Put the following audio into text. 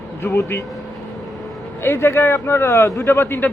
যুবতী। এই জায়গায় আপনার দুইটা বা তিনটা।